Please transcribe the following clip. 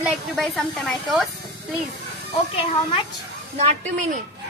Like to buy some tomatoes, please. Okay, how much? Not too many.